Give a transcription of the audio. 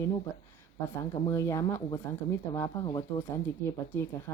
tenupasaṅkameyyāma, upasaṅkamitvā bhagavato santike paccekagāthā